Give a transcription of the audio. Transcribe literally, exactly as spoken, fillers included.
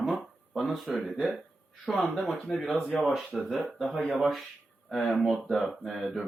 Bana söyledi. Şu anda makine biraz yavaşladı. Daha yavaş e, modda e, dönmeye.